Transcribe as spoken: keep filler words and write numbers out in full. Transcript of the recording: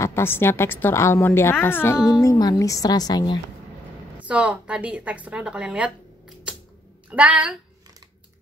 Atasnya, tekstur almond di atasnya ini nih manis rasanya. So, tadi teksturnya udah kalian lihat. Dan.